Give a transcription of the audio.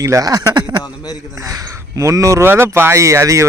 அந்த மாதிரி இருக்குதுண்ணா. 300 ரூவா தான் பாய் அதிக.